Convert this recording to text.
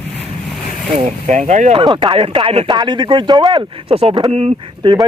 Oh, kaya kaya. Kaya-kaya ng tali ni Kuya Joel. Sa sobrang tibay.